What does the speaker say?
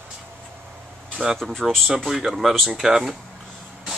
Bathroom's real simple. You got a medicine cabinet.